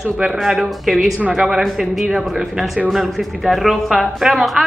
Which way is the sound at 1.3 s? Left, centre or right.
Centre.